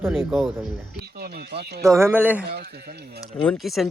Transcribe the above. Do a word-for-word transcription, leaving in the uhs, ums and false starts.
તો નહીં કહું તમને. તો ફેમિલી, હું કિશન.